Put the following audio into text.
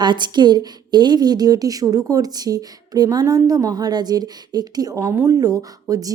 আজকের এই ভিডিওটি শুরু করছি প্রেমানন্দ মহারাজের একটি অমূল্য ও।